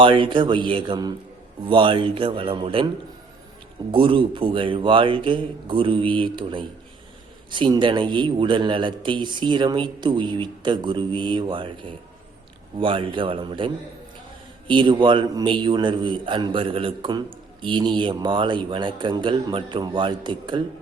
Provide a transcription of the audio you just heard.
வாழ்க வையகம், வாழ்க வளமுடன். குரு புகழ் வாழ்க, குருவே துணை. சிந்தனையை உடல் நலத்தை சீரமைத்து உய்வித்த குருவே வாழ்க, வாழ்க வளமுடன். இருபால் மெய்யுணர்வு அன்பர்களுக்கும் இனிய மாலை வணக்கங்கள் மற்றும் வாழ்த்துக்கள்.